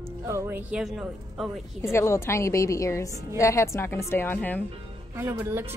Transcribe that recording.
Oh wait, he has no. Oh wait, He's got little tiny baby ears. Yeah. That hat's not going to stay on him. I know, but it looks